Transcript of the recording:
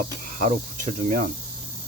바로 붙여주면.